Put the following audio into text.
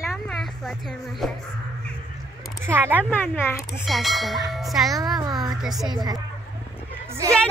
سلام، من فاطمه هستم. سلام، من مهدیس هستم. سلام، من محمد حسین هستم.